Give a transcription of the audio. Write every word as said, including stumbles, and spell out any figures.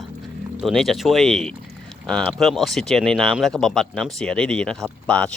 ตัวนี้จะช่วย เพิ่มออกซิเจนในน้ำและก็บำบัดน้ำเสียได้ดีนะครับปลา